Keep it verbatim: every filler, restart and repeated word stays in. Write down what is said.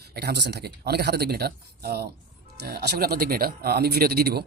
একটা হামসা চেন থাকে। অনেকের হাতে দেখবেন এটা, আহ, আশা করি আপনারা দেখবেন এটা, আহ, আমি ভিডিওতে দিয়ে দিব।